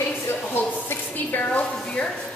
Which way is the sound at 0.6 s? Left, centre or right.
Left.